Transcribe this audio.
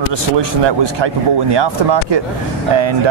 A solution that was capable in the aftermarket, and